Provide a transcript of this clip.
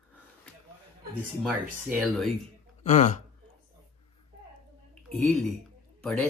Desse Marcelo aí. Ah. Ele parece.